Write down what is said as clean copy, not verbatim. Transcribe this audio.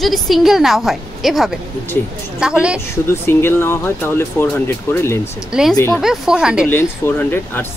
যদি সিঙ্গেল নেওয়া হয় এভাবে, তাহলে শুধু সিঙ্গেল নেওয়া হয় তাহলে 400 করে লেন্স পড়বে 400, লেন্স 400। আর